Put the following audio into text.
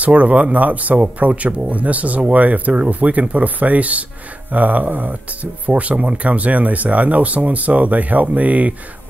Sort of not so approachable. And this is a way, if we can put a face for someone comes in, they say, I know so-and-so, they help me.